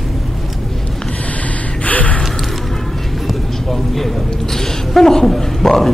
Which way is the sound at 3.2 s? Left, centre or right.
Centre.